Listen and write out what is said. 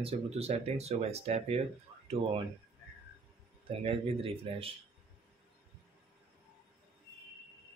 So Bluetooth settings, so guys tap here to on, then guys with refresh.